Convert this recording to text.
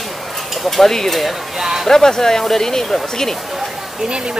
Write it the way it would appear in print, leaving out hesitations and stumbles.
Kepok Bali gitu ya. Berapa yang udah di ini berapa? Segini? Ini.